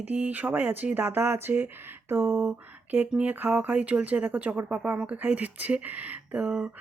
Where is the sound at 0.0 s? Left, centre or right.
Centre.